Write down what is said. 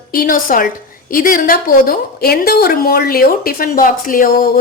Eno salt இது இருந்தால் போதும். எந்த ஒரு மோல்ட்லேயோ டிஃபன் பாக்ஸ்லேயோ